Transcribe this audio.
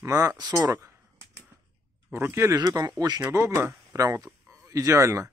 на 40. В руке лежит он очень удобно, прям вот идеально.